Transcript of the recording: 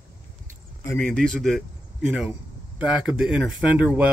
I mean, these are the, you know, back of the inner fender.